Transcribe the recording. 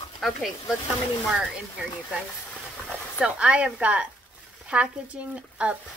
Okay, look how many more are in here, you guys. So I have got packaging up.